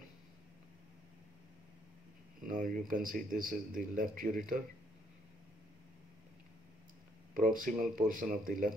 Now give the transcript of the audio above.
Now you can see this is the left ureter, proximal portion of the left.